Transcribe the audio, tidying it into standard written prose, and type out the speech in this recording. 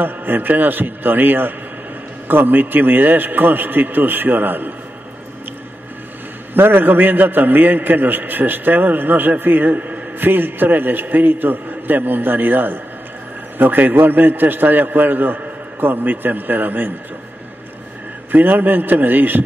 En plena sintonía con mi timidez constitucional. Me recomienda también que en los festejos no se filtre el espíritu de mundanidad, lo que igualmente está de acuerdo con mi temperamento. Finalmente me dice: